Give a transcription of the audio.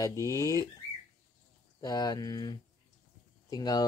Jadi dan tinggal.